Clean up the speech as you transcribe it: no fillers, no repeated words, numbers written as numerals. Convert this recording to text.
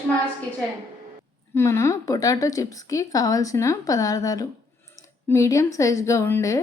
Kitchen. మన potato చిప్స్కి కావాల్సిన పదార్థాలు: మీడియం సైజ్గా ఉండే.